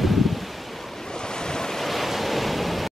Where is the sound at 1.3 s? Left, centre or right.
Left.